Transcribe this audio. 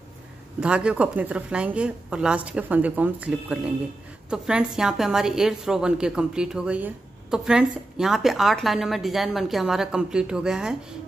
धागे को अपनी तरफ लाएंगे और लास्ट के फंदे को हम स्लिप कर लेंगे। तो फ्रेंड्स यहाँ पे हमारी 8th रो बन के कंप्लीट हो गई है। तो फ्रेंड्स यहाँ पे 8 लाइनों में डिजाइन बन के हमारा कंप्लीट हो गया है।